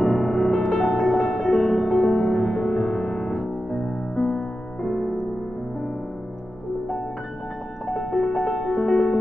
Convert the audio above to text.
(no speech)